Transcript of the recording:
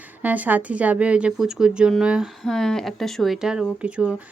সাথী যাবে ওই যে পুচকুর জন্য একটা সোয়েটার ও কিছু।